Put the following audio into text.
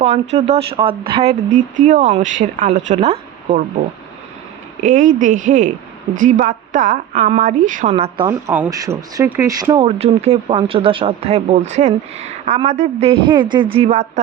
পঞ্চদশ অধ্যায়ের দ্বিতীয় অংশের আলোচনা করব। এই দেহে জীবাত্মা আমারই সনাতন অংশ। শ্রীকৃষ্ণ অর্জুনকে পঞ্চদশ অধ্যায়ে বলছেন, আমাদের দেহে যে জীবাত্মা